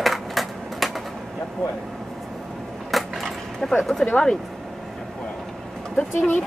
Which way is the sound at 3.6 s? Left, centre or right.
Centre.